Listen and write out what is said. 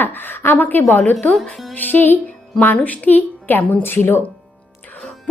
আমাকে বলো তো সেই মানুষটি কেমন ছিল?